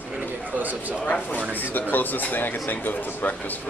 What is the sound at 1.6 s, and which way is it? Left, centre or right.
Speech, left.